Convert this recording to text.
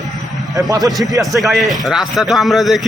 এই পাথর ছিটিয়ে আসছে গায়ে। রাস্তা তো আমরা দেখি।